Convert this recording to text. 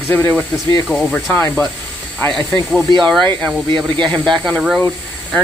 Exhibited with this vehicle over time, but I think we'll be all right, and we'll be able to get him back on the road.